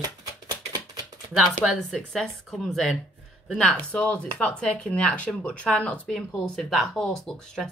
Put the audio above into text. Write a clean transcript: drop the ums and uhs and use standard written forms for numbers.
That's where the success comes in. The Knight of Swords, it's about taking the action, but try not to be impulsive. That horse looks stressed.